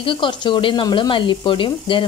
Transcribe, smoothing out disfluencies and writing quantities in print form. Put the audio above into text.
കുറച്ചുകൂടി നമ്മൾ മല്ലിപ്പൊടിയും ഗരം